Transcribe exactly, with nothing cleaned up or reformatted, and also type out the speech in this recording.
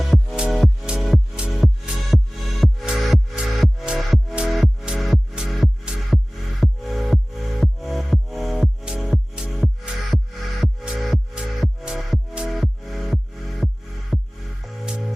(no speech)